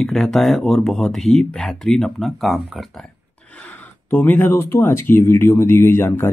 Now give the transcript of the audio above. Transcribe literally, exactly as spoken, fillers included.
रहता है और बहुत ही बेहतरीन अपना काम करता है। तो उम्मीद है दोस्तों आज की ये वीडियो में दी गई जानकारी।